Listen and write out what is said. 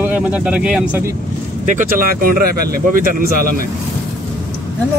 मतलब डर गए हम सभी। देखो चला कौन रहा है पहले, वो भी धर्मशाला में।